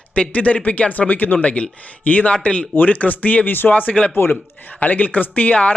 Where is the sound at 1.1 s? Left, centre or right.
Left.